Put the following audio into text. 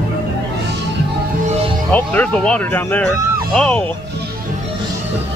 Oh, there's the water down there. Oh!